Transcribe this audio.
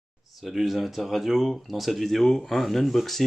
Salut les amateurs radio, dans cette vidéo, un unboxing.